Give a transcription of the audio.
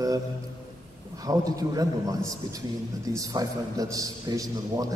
How did you randomize between these 500 patients in one